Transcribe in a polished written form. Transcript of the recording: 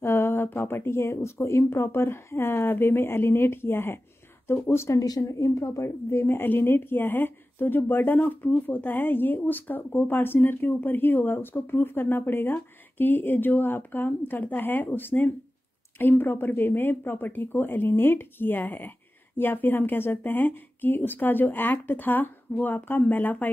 Property है उसको improper वे में एलिनेट किया है, तो उस कंडीशन में इम्प्रॉपर वे में एलिनेट किया है तो जो burden of proof होता है ये उस कोपार्सनर के ऊपर ही होगा। उसको प्रूफ करना पड़ेगा कि जो आपका करता है उसने इम्प्रॉपर वे में प्रॉपर्टी को एलिनेट किया है, या फिर हम कह सकते हैं कि उसका जो एक्ट था वो आपका मेलाफाइड।